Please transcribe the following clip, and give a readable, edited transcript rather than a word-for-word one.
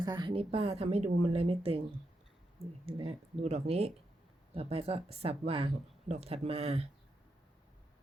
ค่ะนี่ป้าทำให้ดูมันเลยไม่ตึง นี่นะดูดอกนี้ ต่อไปก็สับวางดอกถัดมา